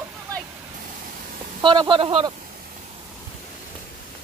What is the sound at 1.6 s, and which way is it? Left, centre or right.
Speech, centre.